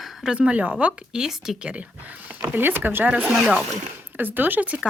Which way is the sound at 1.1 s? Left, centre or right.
Centre.